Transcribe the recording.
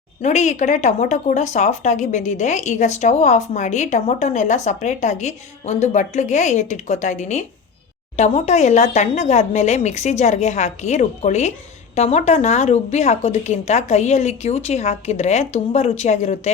ನೋಡಿ, ಈ ಕಡೆ ಟೊಮೊಟೊ ಕೂಡ ಸಾಫ್ಟಾಗಿ ಬೆಂದಿದೆ. ಈಗ ಸ್ಟವ್ ಆಫ್ ಮಾಡಿ ಟೊಮೊಟೊನೆಲ್ಲ ಸಪ್ರೇಟಾಗಿ ಒಂದು ಬಟ್ಲಿಗೆ ಎತ್ತಿಟ್ಕೋತಾ ಇದ್ದೀನಿ. ಟೊಮೊಟೊ ಎಲ್ಲ ತಣ್ಣಗಾದ್ಮೇಲೆ ಮಿಕ್ಸಿ ಜಾರ್ಗೆ ಹಾಕಿ ರುಬ್ಕೊಳ್ಳಿ. ಟೊಮೊಟೊನ ರುಬ್ಬಿ ಹಾಕೋದಕ್ಕಿಂತ ಕೈಯಲ್ಲಿ ಕಿವುಚಿ ಹಾಕಿದರೆ ತುಂಬ ರುಚಿಯಾಗಿರುತ್ತೆ.